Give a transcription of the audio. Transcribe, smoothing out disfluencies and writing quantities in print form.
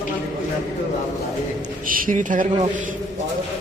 সিঁড়ি থাকার কোনো।